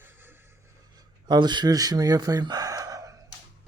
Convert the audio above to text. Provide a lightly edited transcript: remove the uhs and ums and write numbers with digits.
Alışverişimi yapayım.